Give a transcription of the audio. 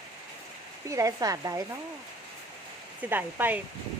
ปีใดศาสตร์ใดเนาะ สิได้ไป